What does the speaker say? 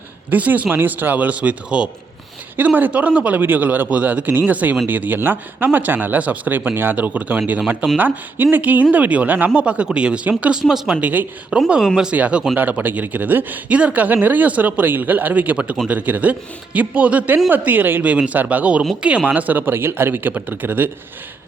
This is Manish Travels with Hope. இது மாதிரி தொடர்ந்து பல வீடியோக்கள் வரப்போகுது. அதுக்கு நீங்கள் செய்ய வேண்டியது எல்லாம் நம்ம சேனலை சப்ஸ்கிரைப் பண்ணி ஆதரவு கொடுக்க வேண்டியது மட்டும்தான். இன்றைக்கி இந்த வீடியோவில் நம்ம பார்க்கக்கூடிய விஷயம், கிறிஸ்மஸ் பண்டிகை ரொம்ப விமர்சையாக கொண்டாடப்பட இருக்கிறது. இதற்காக நிறைய சிறப்பு ரயில்கள் அறிவிக்கப்பட்டு கொண்டிருக்கிறது. இப்போது தென் மத்திய ரயில்வேவின் சார்பாக ஒரு முக்கியமான சிறப்பு ரயில் அறிவிக்கப்பட்டிருக்கிறது.